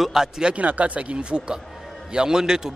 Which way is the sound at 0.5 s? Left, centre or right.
Right.